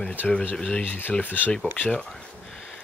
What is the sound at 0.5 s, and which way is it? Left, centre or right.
Speech, centre.